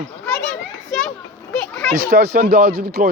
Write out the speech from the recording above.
Hadi şey. Hadi. İstersen dağcılık oyna.